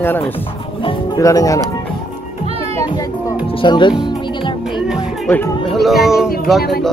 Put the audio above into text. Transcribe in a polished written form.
Nga na, miss. Pila na nga na? 600 po. 600? Yung regular flavor. Uy, hello. Vlog na vlog.